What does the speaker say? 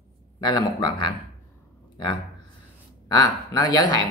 Đây là một đoạn thẳng. Nó giới hạn.